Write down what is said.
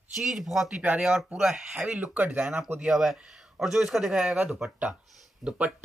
चीज बहुत ही प्यारी है और पूरा हैवी लुक का डिजाइन आपको दिया हुआ है। और जो इसका दिखाया जाएगा दुपट्टा।